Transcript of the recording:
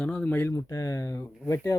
அது மயில் முட்டை வெட்டை.